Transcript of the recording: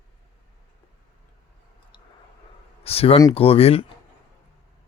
சிவன் கோவில்.